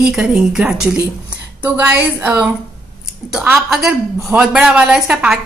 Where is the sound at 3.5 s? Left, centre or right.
Centre.